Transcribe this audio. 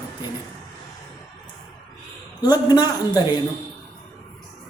ಲಗ್ನ ಅಂದರೇನು?